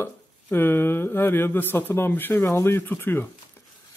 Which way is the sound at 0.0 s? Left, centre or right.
Left.